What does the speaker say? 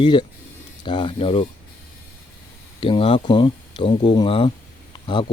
တဲ့။ဒါကျွန်တော်တို့15ခွန်395 5